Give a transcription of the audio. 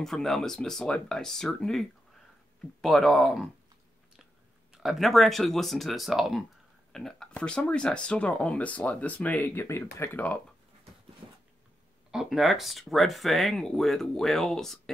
From them is Misled by Certainty. But I've never actually listened to this album. And for some reason, I still don't own Misled. This may get me to pick it up. Up next, Redfang with Whales